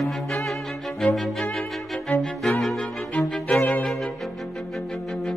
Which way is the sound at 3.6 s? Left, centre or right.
Left.